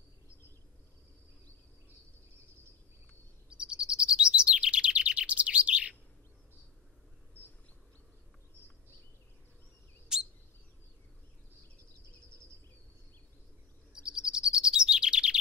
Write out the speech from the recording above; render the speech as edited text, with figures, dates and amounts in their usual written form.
(no speech)